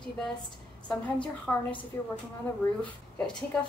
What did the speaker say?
Vest, sometimes your harness if you're working on the roof. You gotta take off